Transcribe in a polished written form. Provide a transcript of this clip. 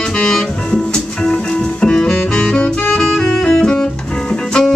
(no speech)